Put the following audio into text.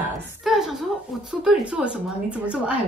对啊，想说我对你做了什么？你怎么这么爱？